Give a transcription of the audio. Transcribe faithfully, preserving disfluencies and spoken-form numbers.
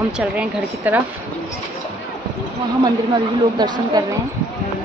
हम चल रहे हैं घर की तरफ। वहाँ मंदिर में अभी भी लोग दर्शन कर रहे हैं।